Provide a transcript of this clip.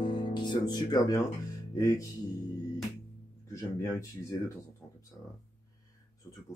Qui sonne super bien et que j'aime bien utiliser de temps en temps comme ça, surtout pour